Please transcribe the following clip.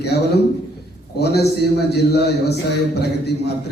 కేవలం కోనసీమ జిల్లా వ్యవసాయ ప్రగతి మాత్రమే.